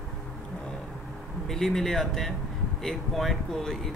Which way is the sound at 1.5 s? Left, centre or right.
Centre.